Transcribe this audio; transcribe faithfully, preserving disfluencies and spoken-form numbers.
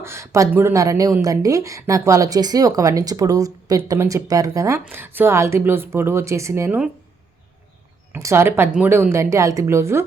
పదమూడున్నరనే ఉందండి. నాకు వాళ్ళు వచ్చేసి ఒక వన్ ఇంచ్ పొడవు పెట్టమని చెప్పారు కదా. సో ఆల్తీ బ్లౌజ్ పొడవు వచ్చేసి నేను సారీ పదమూడే ఉందండి ఆల్తీ బ్లౌజు.